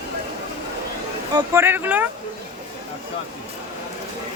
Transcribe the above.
ওপরেরগুলো?